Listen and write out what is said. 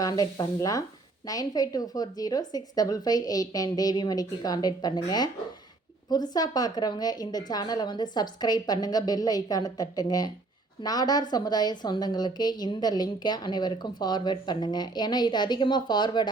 Contact பண்ணலாம். 9524065589 தேவிமணிக்கு contact பண்ணுங்கள். புதுசாக பார்க்குறவங்க இந்த சேனலை வந்து சப்ஸ்கிரைப் பண்ணுங்கள், பெல் ஐக்கானை தட்டுங்க. நாடார் சமுதாய சொந்தங்களுக்கு இந்த லிங்க்கை அனைவருக்கும் ஃபார்வேர்ட் பண்ணுங்கள். ஏன்னா இது அதிகமாக ஃபார்வேர்ட்.